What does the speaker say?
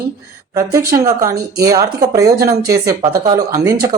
ప్రత్యక్షంగా కానీ ఏ ఆర్థిక ప్రయోజనం చేసే పథకాలు అందించక.